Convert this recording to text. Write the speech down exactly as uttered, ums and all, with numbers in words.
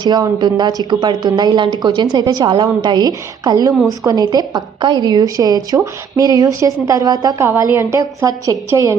మంచిగా ఉంటుందా, చిక్కు పడుతుందా, ఇలాంటి క్వశ్చన్స్ అయితే చాలా ఉంటాయి. కళ్ళు మూసుకొని అయితే పక్కా ఇది యూస్ చేయొచ్చు. మీరు యూస్ చేసిన తర్వాత కావాలి అంటే ఒకసారి చెక్ చేయండి.